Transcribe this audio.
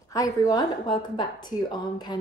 Hi everyone, welcome back to Armcan